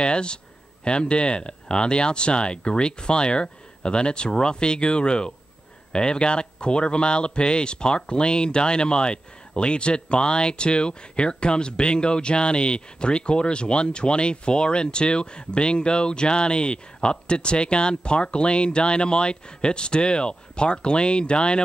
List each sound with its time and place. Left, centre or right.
0.0 s speech: left